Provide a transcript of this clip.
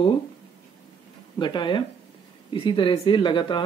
घटाया। इसी तरह से लगातार।